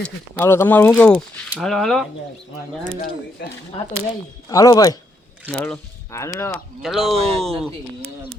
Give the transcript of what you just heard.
હાલો, તમારું શું કેવું? હાલો હાલો, હા તો જાય. હાલો ભાઈ. હાલો હાલો, ચલો.